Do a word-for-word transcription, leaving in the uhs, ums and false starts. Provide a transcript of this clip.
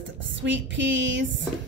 Sweet peas.